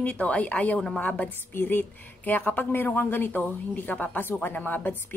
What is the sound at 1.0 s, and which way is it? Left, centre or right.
Speech, left.